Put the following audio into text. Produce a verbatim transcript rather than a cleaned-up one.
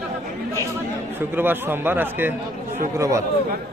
শুক্রবার, সোমবার, আজকে শুক্রবার।